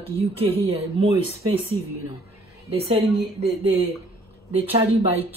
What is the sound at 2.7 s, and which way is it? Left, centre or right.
A woman's voice, centre.